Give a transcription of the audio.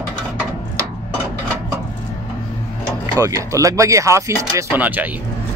हो गया। तो लगभग ये half inch trace होना चाहिए।